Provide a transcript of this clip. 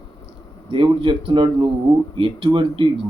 దేవుడు చెప్తున్నాడు, నువ్వు ఎటువంటి